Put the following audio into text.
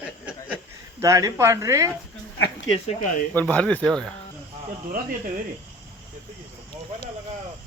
दाढी पांढरी, केस काळे. पण भारी दिसते बरं का. त्या दुरात येते रे.